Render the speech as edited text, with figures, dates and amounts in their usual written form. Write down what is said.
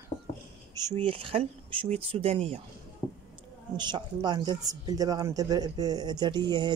شوية الخل وشوية السودانية. ان شاء الله نبدا نتبل دابا، غنبدا بدريه.